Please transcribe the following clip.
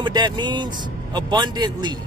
What that means? Abundantly.